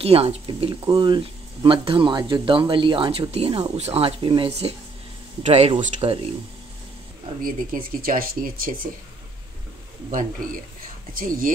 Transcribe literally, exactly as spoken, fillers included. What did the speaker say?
की आंच पे, बिल्कुल मध्यम आंच, जो दम वाली आंच होती है ना, उस आंच पे मैं इसे ड्राई रोस्ट कर रही हूँ। अब ये देखें, इसकी चाशनी अच्छे से बन रही है। अच्छा, ये।